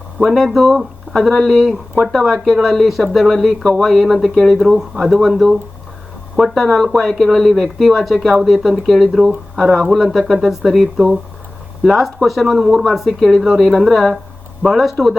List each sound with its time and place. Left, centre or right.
0.2 s speech: centre
10.9 s speech: centre
11.8 s speech: centre